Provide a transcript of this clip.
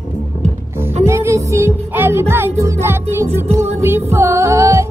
I never seen everybody do that thing you do before.